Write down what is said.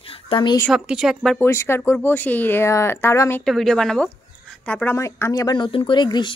তো আমি এই সব কিছু একবার পরিষ্কার করব, তারও আমি একটা ভিডিও বানাবো। তারপর আমি আবার নতুন করে।